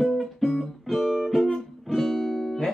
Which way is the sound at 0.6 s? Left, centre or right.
Centre.